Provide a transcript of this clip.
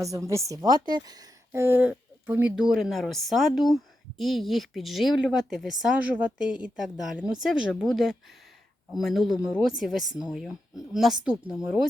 Разом висівати помідори на розсаду і їх підживлювати, висаджувати і так далі. Ну, це вже буде в минулому році весною. В наступному році.